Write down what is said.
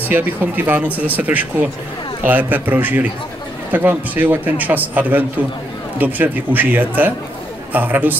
Abychom ty Vánoce zase trošku lépe prožili. Tak vám přeju, ať ten čas adventu dobře využijete a radost.